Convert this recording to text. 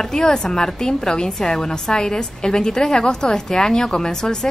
Partido de San Martín, provincia de Buenos Aires, el 23 de agosto de este año comenzó el